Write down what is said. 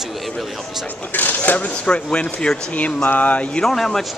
It really helped us out a lot. Seventh straight win for your team. You don't have much